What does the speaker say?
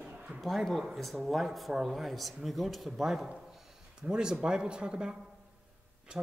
The Bible is the light for our lives. And we go to the Bible. And what does the Bible talk about? It